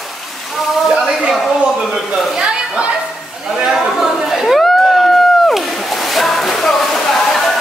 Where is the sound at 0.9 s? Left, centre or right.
Centre.